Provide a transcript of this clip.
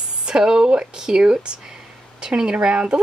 So cute. Turning it around. The